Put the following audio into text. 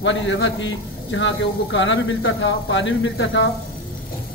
वाली जगह थी जहाँ के उनको खाना भी मिलता था, पानी भी मिलता था।